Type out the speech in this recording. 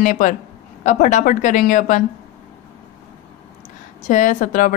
पर। अब फटाफट करेंगे अपन। 6 17।